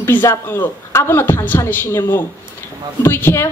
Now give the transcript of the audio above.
Bijap wngo. Abono thansani sinimung. Buikhe.